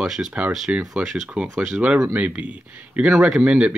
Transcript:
Flushes, power steering flushes, coolant flushes, whatever it may be. You're going to recommend it.